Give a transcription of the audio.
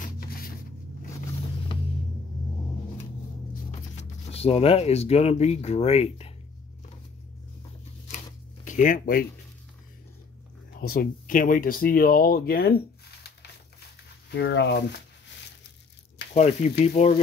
So that is going to be great. Can't wait. Also, can't wait to see you all again. Here, quite a few people are